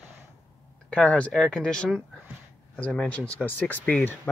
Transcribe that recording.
The car has air conditioning. As I mentioned, it's got 6-speed